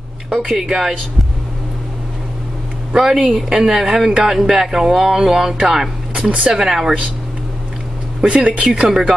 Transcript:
Okay, guys. Rodney and them haven't gotten back in a long, long time. It's been 7 hours. We think the cucumber got